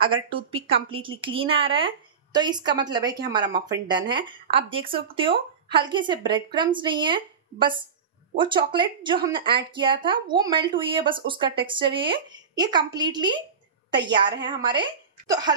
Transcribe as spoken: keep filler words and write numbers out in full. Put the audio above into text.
अगर toothpick completely clean आ रहा है तो इसका मतलब है कि हमारा मफिन डन है। आप देख सकते हो हल्के से ब्रेड क्रम्स नहीं है, बस वो चॉकलेट जो हमने ऐड किया था वो मेल्ट हुई है, बस उसका टेक्सचर ये ये कम्प्लीटली तैयार है हमारे। तो।